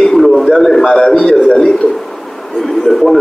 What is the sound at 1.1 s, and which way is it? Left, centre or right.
Speech, centre.